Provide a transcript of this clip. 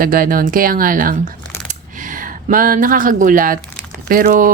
Ganon. Kaya nga lang, nakakagulat. Pero